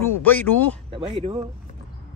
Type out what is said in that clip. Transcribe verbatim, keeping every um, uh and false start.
Baik tu. Tak baik tu.